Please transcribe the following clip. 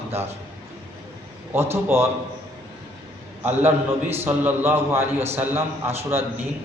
দাস। অতঃপর আল্লাহর নবী সাল্লাল্লাহু আলাইহি ওয়াসাল্লাম আশুরার দিন।